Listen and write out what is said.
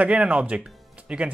Again an object. You can